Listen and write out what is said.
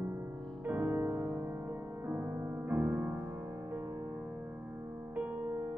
(no speech)